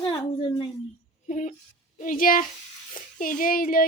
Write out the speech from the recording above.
ওজন নাই। এই যে হইলো।